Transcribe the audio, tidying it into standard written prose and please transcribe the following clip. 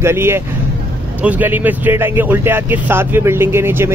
गली है, उस गली में स्ट्रेट आएंगे, उल्टे हाथ की 7वीं बिल्डिंग के नीचे।